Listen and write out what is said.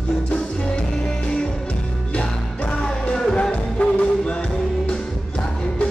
อยู่ทุกที อยากได้อะไรไหม อยากให้เป็น